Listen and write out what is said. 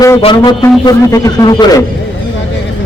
গণমাধ্যম কর্মী থেকে শুরু করে।